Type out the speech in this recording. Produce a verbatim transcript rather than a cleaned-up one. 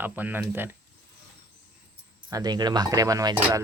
आपण नंतर. आता इकडे भाकऱ्या बनवायचं चालू.